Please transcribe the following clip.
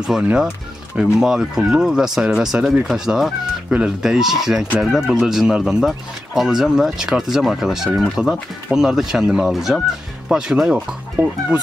Kaliforniya, mavi pullu vesaire vesaire birkaç daha böyle değişik renklerde bıldırcınlardan da alacağım ve çıkartacağım arkadaşlar yumurtadan. Onları da kendime alacağım. Başka da yok. Bu.